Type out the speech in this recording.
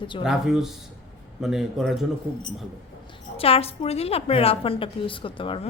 Rough use মানে করার জন্য খুব ভালো। চার্জ পুরে দিলে আপনার rough and tough use করতে পারবেন।